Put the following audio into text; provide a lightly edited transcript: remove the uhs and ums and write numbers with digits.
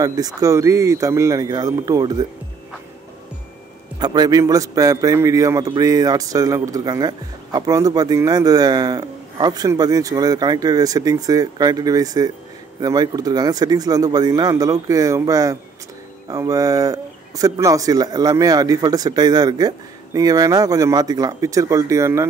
Discovery தமிழ்னு நினைக்கிறேன், அது மட்டும் ஓடுது. அப்புறம் எப்பயும் போல் ப்ரைம் வீடியோ, மற்றபடி ஹாட்ஸ்டார் இதெல்லாம் கொடுத்துருக்காங்க. அப்புறம் வந்து பார்த்தீங்கன்னா இந்த ஆப்ஷன் பார்த்தீங்கன்னு வச்சுக்கோங்களேன், இது connected settings, connected device இந்த மாதிரி கொடுத்துருக்காங்க. செட்டிங்ஸில் வந்து பார்த்தீங்கன்னா அந்தளவுக்கு ரொம்ப நம்ம செட் பண்ண அவசியம் இல்லை, எல்லாமே டிஃபால்ட்டாக செட் ஆகி தான் இருக்குது. நீங்கள் வேணால் கொஞ்சம் மாற்றிக்கலாம். பிக்சர் குவாலிட்டி வேணால்.